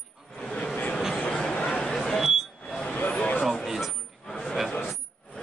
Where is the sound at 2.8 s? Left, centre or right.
Left.